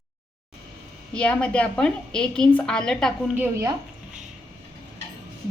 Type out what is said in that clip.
यामध्ये आपण 1 इंच आलं टाकून घेऊया.